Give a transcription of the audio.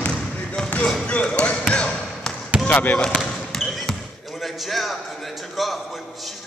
There you go. Good, good. All right, now. Good job, Ava. And when I jabbed and I took off, what she's